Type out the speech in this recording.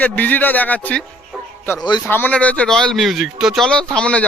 ডিজিটা দেখাচ্ছি, তার ওই সামনে রয়েছে রয়্যাল মিউজিক। তো চলো সামনে।